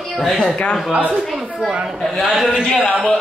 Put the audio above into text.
I'll sleep on the floor. I did it again.